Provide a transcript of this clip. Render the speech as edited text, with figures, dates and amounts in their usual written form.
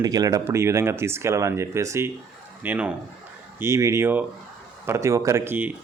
వెళ్ళేటప్పుడు ఈ విధంగా తీసుకెళ్ళాలని చెప్పేసి నేను ఈ వీడియో ప్రతి ఒక్కరికి.